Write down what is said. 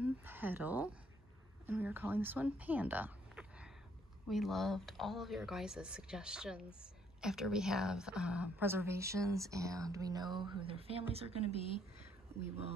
Petal, and we are calling this one Panda. We loved all of your guys' suggestions. After we have reservations and we know who their families are going to be, we will.